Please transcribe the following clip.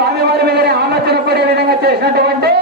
స్వామివారి మీదనే ఆలోచన పడే విధంగా చేసినటువంటి.